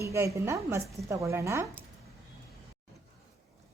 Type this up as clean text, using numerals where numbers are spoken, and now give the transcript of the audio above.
ಈಗ ಇದನ್ನು ಮಸ್ತು ತಗೊಳ್ಳೋಣ.